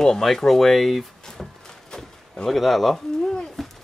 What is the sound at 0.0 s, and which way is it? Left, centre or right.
Speech, centre.